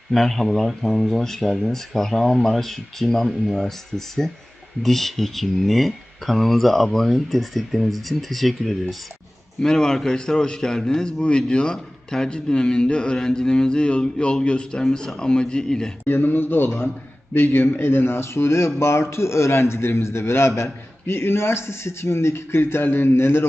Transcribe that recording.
Merhabalar, kanalımıza hoş geldiniz. Kahramanmaraş Sütçü İmam Üniversitesi Diş Hekimliği kanalımıza abone olup destekleriniz için teşekkür ederiz. Merhaba arkadaşlar, hoş geldiniz. Bu video tercih döneminde öğrencilerimize yol göstermesi amacı ile yanımızda olan Begüm, Elena, Sude ve Bartu öğrencilerimizle beraber bir üniversite seçimindeki kriterlerin neler